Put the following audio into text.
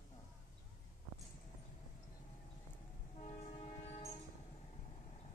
(no speech)